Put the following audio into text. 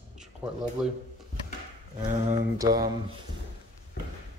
which are quite lovely. And